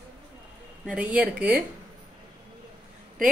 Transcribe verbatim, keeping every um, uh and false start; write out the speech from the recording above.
நிறைய இருக்குது.